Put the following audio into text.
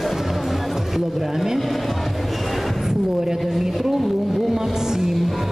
Kilograme. Florea Dumitru, Lungu Maxim.